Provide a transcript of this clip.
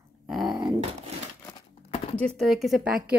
And जिस तरीके से पैक किया।